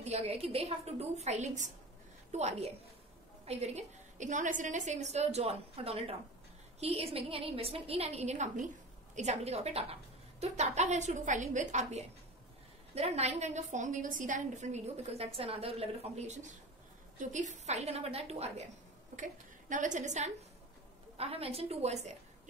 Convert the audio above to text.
दिया गया है कि they have to do filings to RBI. Are you getting it? एक non resident है, से mister John और Donald Trump, he is making any investment in an Indian company, example के तौर पे टाटा, तो Tata has to do filing with RBI. There are 9 kinds of form, we will see that in different video because that's another level of complication जो कि file करना पड़ता है to RBI. Okay, now let's understand. I have mentioned two words there.